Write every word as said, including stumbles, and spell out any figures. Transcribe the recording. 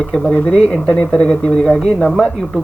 ಮರೆಯದಿರಿ. ಎಂಟನೇ ತರಗತಿಯವರಿಗಾಗಿ ನಮ್ಮ ಯೂಟ್ಯೂಬ್.